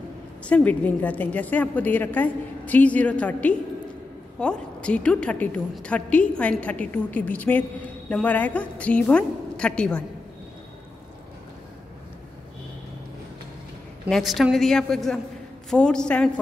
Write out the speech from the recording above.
इसे हम बिटवीन कहते हैं। जैसे आपको दे रखा है 3 0 30 और 3 2 32, 30 एंड 32 के बीच में नंबर आएगा 3 1 31। नेक्स्ट हमने दिया आपको एग्जाम 4 7।